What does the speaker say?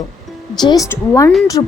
Just 1.